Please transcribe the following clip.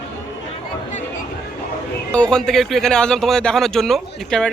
ওখান থেকে একটু এখানে আসলাম তোমাদের দেখানোর জন্য। ক্যামেরা।